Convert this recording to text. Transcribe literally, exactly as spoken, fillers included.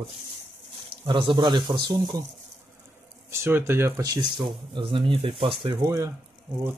Разобрали форсунку. Все это я почистил знаменитой пастой Гоя. Вот.